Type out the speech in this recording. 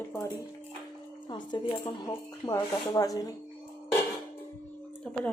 পারি। আসতে দিয়ে এখন হোক, 12টা তো বাজেনি। তারপর।